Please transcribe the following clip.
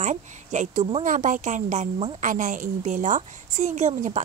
Iaitu mengabaikan dan menganiayai Bella sehingga menyebabkan